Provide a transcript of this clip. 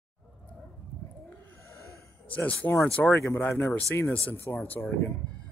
It says Florence, Oregon, but I've never seen this in Florence, Oregon.